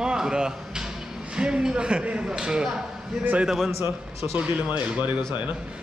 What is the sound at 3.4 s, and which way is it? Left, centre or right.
Speech, centre.